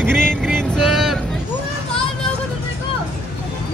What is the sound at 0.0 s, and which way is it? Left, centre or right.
Vehicle, centre.